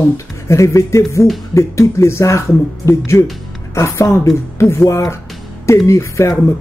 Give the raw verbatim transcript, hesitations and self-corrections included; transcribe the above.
Revêtez-vous de toutes les armes de Dieu afin de pouvoir tenir ferme.